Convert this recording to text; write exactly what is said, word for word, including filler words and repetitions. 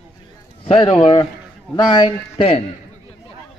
Side over nine ten.